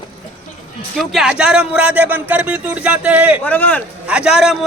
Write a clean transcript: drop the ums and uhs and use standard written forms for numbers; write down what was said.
क्योंकि हजारों मुरादे बनकर भी टूट जाते हैं. बरोबर. हजारों.